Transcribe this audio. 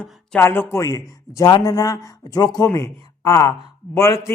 ચાલકોએ જાનના જોખમે આ બળતી.